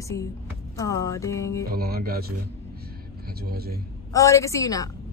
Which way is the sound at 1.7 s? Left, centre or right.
Right.